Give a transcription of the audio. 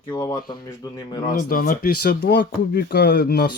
КВт там між ними разниця. Ну да, на 52 кубика, на.